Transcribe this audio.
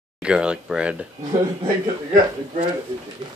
Garlic bread. Think of the garlic bread.